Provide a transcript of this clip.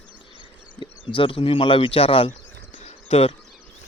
जर तुम्ही मला विचाराल तर.